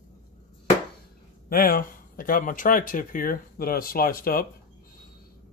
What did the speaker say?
Now, I got my tri-tip here that I sliced up.